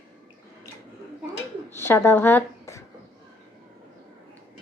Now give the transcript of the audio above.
সাদা ভাত।